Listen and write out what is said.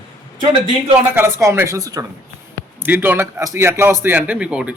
చూడండి, దీంట్లో ఉన్న కలర్స్ కాంబినేషన్స్ చూడండి. దీంట్లో ఉన్న అసలు ఎట్లా వస్తాయి అంటే మీకు ఒకటి.